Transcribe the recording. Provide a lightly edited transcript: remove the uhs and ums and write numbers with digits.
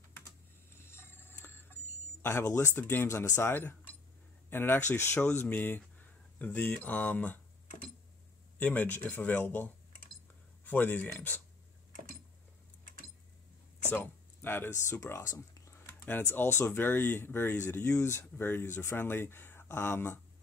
I have a list of games on the side, and it actually shows me the image, if available, for these games. So that is super awesome. And it's also very, very easy to use, very user-friendly.